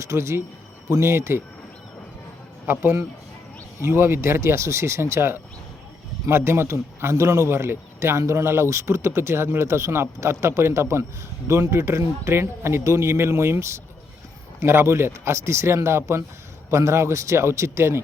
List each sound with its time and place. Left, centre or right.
0.0 s speech: right
3.8 s speech: right